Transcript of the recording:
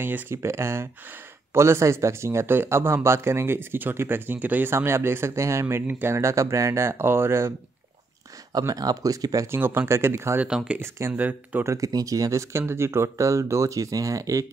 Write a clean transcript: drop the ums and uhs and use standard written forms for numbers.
ये इसकी polar size packaging है। तो अब हम बात करेंगे इसकी छोटी पैकेजिंग की। तो ये सामने आप देख सकते हैं मेड इन कनाडा का ब्रांड है। और अब मैं आपको इसकी पैकेजिंग ओपन करके दिखा देता हूँ कि इसके अंदर टोटल कितनी चीज़ें हैं। तो इसके अंदर जी टोटल दो चीज़ें हैं। एक।